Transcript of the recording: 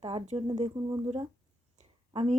তার জন্য দেখুন বন্ধুরা, আমি